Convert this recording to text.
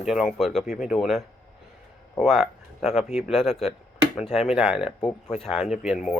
จะลองเปิดกระพริบให้ดูนะ เพราะว่าถ้ากระพริบแล้วถ้าเกิดมันใช้ไม่ได้เนี่ยปุ๊บไฟฉายมันจะเปลี่ยนโหมด